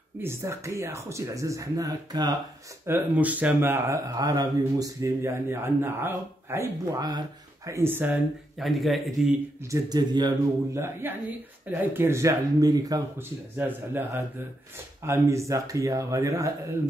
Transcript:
مصداقية اخوتي العزاز، حنا كمجتمع عربي مسلم يعني عندنا عيب وعار إنسان يعني كيأذي الجدة ديالو ولا يعني العيب كيرجع للميريكان خوتي العزاز على هاد المصداقية. وهذه راه.